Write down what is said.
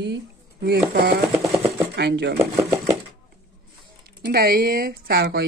روی کار انجام می‌دیم. این برای.